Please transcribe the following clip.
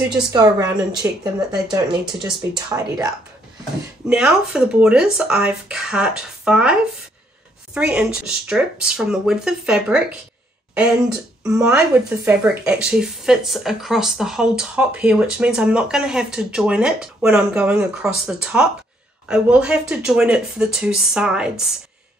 Just go around and check them that they don't need to just be tidied up. Now for the borders, I've cut 5 3-inch strips from the width of fabric, and my width of fabric actually fits across the whole top here, which means I'm not going to have to join it when I'm going across the top. I will have to join it for the two sides.